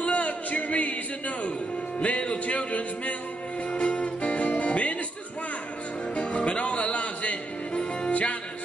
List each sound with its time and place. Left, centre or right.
0.0 s a sound: left
2.0 s music: left
6.1 s music: left